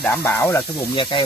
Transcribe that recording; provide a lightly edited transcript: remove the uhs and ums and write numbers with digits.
Đảm bảo là cái vùng da cây.